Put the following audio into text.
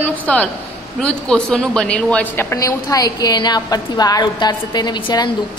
સ્તર મૃત કોષોનું બનેલું હોય છે. આપણને એવું થાય કે એના ઉપરથી વાળ ઉતારશે તો એને બિચારાને દુઃખ.